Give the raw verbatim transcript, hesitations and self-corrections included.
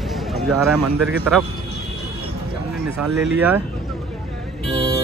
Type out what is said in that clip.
अब जा रहे हैं मंदिर की तरफ। हमने निशान ले लिया है और।